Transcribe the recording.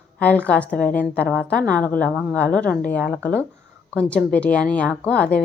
Oil కాస్త వేడైన తర్వాత 4 లవంగాలు, 2 యాలకులు, కొంచెం బిర్యానీ ఆకు, అదే.